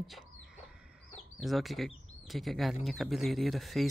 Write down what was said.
Mas olha o que a galinha cabeleireira fez.